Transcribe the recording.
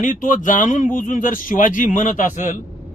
आणि तो जाणून बुजून जर शिवाजी म्हणत असेल.